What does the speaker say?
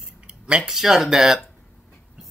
Make sure that.